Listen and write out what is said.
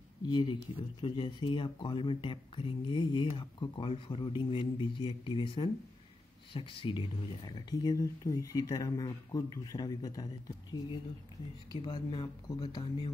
ये देखिए दोस्तों, जैसे ही आप कॉल में टैप करेंगे ये आपका call forwarding when busy activation succeeded हो जाएगा। ठीक है दोस्तों, इसी तरह मैं आपको दूसरा भी बता देता हूँ। ठीक है दोस्तों, इसके बाद मैं आपको बताने